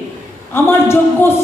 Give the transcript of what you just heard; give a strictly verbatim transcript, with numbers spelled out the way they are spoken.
আমার যোগ্য।